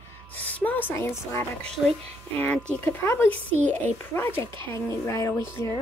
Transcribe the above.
Small science lab, actually, and you could probably see a project hanging right over here.